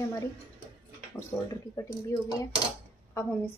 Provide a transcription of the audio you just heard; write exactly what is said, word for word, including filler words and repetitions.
हमारी, और शोल्डर की कटिंग भी हो गई है। अब हम इस।